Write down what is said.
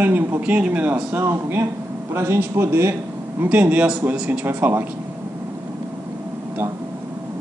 Um pouquinho de mineração, um pouquinho, para a gente poder entender as coisas que a gente vai falar aqui. Tá?